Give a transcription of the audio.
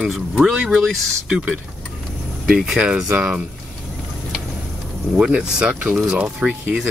Really, really stupid because wouldn't it suck to lose all three keys?